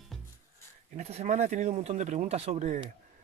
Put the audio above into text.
En esta semana he tenido un montón de preguntas sobre